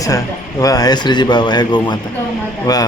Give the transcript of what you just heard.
વાહ, હે શ્રીજી બાબા, હે ગૌ માતા, વાહ.